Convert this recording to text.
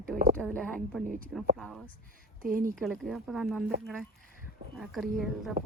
வச்சுட்டு அதில் ஹேங் பண்ணி வச்சுக்கிறோம் ஃப்ளவர்ஸ் தேனீக்களுக்கு. அப்போ தான் வந்து எங்களை கறிகள்.